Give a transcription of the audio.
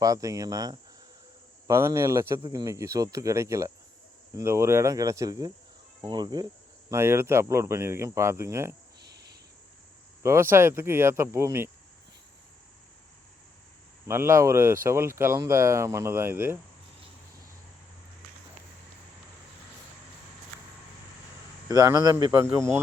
பார்த்தீங்கன்னா 17 லட்சத்துக்கு இன்றைக்கி சொத்து கிடைக்கல. இந்த ஒரு இடம் கிடச்சிருக்கு உங்களுக்கு. நான் எடுத்து அப்லோட் பண்ணியிருக்கேன், பார்த்துங்க. விவசாயத்துக்கு ஏற்ற பூமி, நல்லா ஒரு செவல் கலந்த மண் தான் இது. இது அண்ணந்தம்பி பங்கு 3.